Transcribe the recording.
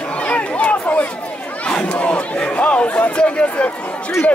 Hawu bathengeze.